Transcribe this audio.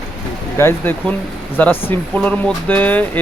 Guys দেখুন, যারা সিম্পলের মধ্যে।